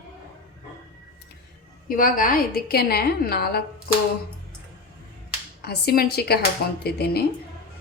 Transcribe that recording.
ಇವಾಗ ಇದಕ್ಕೇ 4 ಹಸಿಮೆಣ್ಸಿಕಾಯಿ ಹಾಕ್ಕೊತಿದ್ದೀನಿ.